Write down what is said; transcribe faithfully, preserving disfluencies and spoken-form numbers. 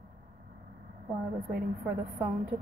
While I was waiting for the phone to